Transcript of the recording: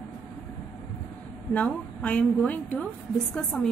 Now I am going to discuss some